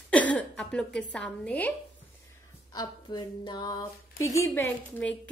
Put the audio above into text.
आप लोग के सामने अपना पिगी बैंक में।